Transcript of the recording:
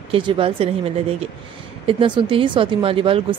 केजरीवाल से नहीं मिलने देंगे। इतना सुनते ही स्वाति मालीवाल गुस्से।